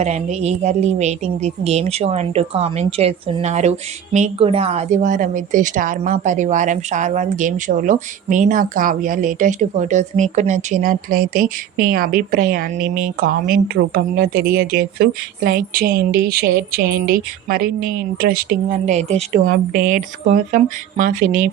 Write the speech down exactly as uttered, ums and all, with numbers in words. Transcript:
And eagerly waiting this game show అంటూ comment చేస్తున్నారు. మీకు కూడా ఆదివారం విత్ స్టార్ మా పరివారం star world game షోలో మీనా కావ్య లేటెస్ట్ ఫొటోస్ మీకు నచ్చినట్లయితే మీ అభిప్రాయాన్ని మీ కామెంట్ రూపంలో తెలియజేస్తూ లైక్ చేయండి, షేర్ చేయండి. మరిన్ని interesting and latest updates కోసం మా సినీ.